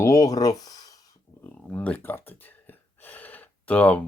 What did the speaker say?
Мобілограф не катить. Там.